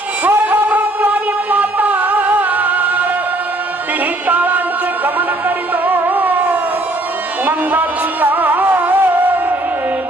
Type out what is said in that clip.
स्वर्ग, मृत्यू आणि पाताळ तिन्ही काळांचे गमन करीतो नंदाची.